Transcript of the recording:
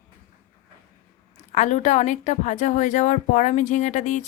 আলুটা অনেকটা ভাজা হয়ে যাওয়ার পর আমি ঝিঙেটা দিয়েছি।